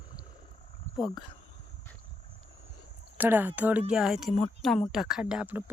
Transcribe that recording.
પગ ધડા ધડ ગયા અહીંથી મોટા મોટા ખાડા આપણે.